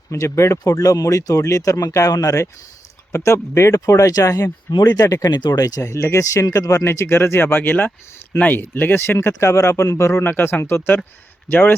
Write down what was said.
म्हणजे बेड फोडलं, मुळी तोडली तर मग काय होणार आहे? फक्त बेड फोडायचे आहे, मुळी त्या ठिकाणी तोडायची आहे. लगेच शेणखत भरण्याची गरज या बागेला नाही. लगेच शेणखत का बरं आपण भरू नका सांगतो, तर ज्यावेळेस